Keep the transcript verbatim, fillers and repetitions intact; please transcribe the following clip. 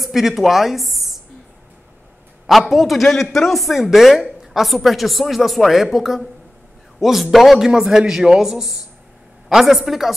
Espirituais, a ponto de ele transcender as superstições da sua época, os dogmas religiosos, as explicações.